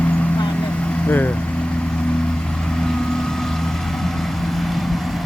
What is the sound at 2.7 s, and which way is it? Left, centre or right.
Vehicle, centre.